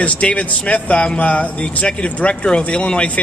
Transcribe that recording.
Is David Smith. I'm the Executive Director of Illinois.